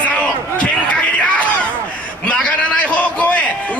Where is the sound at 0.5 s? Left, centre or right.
Centre.